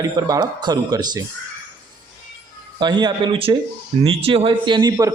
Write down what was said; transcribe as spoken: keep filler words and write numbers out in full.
પર બાળક ખરું કરશે. અહીં આપેલું છે, નીચે હોય તેની પર.